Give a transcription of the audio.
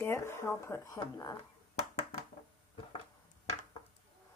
Skip, and I'll put him there.